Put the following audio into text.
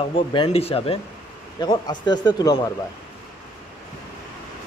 থাকবো ব্যান্ড হিসাবে। এখন আস্তে আস্তে তুলা মারবা।